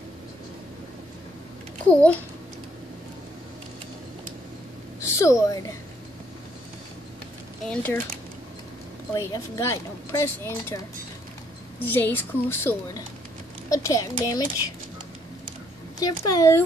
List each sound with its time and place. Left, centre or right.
5.0 s speech: centre
7.6 s speech: centre
9.1 s speech: centre
11.8 s speech: centre
16.0 s speech: centre